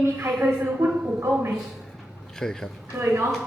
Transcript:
มีใครเคยซื้อหุ้น Google ไหม เคยครับ เคยเนาะ